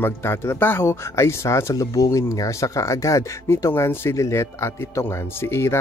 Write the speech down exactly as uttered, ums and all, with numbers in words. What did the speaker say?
Magtatrabaho ay sasalubungin nga siya kaagad nito nga si Lilet at ito nga si Ira.